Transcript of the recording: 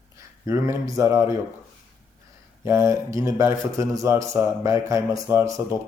Yürümenin bir zararı yok. Yani yine bel fıtığınız varsa, bel kayması varsa doktor